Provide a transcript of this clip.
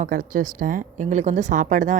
கரைச்சி வச்சிட்டேன். எங்களுக்கு வந்து சாப்பாடு தான்.